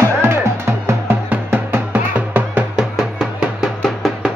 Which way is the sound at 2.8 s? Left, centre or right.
Centre.